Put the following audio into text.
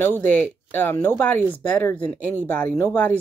Know that nobody is better than anybody. Nobody's